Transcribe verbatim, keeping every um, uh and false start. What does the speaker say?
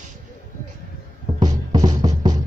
(no speech)